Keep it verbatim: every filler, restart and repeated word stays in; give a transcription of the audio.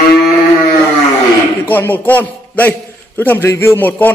Thì còn một con đây, chú Thầm review một con.